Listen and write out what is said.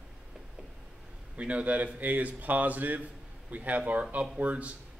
We know that if A is positive, we have our upwards